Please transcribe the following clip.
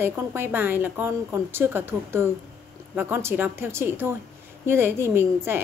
Con quay bài là con còn chưa cả thuộc từ và con chỉ đọc theo chị thôi. Như thế thì mình sẽ.